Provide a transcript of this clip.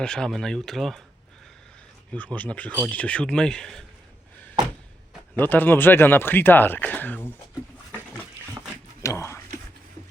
Zapraszamy na jutro. Już można przychodzić o 7:00 do Tarnobrzega na pchli targ. O.